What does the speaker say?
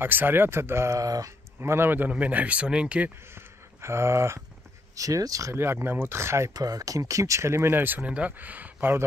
Аксарият, ман намедонам, менависонем, ки чи хеле як намуд хайп, ким ким чи хеле менависоненда, бародар.